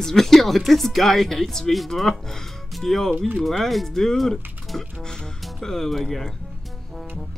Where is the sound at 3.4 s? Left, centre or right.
Centre.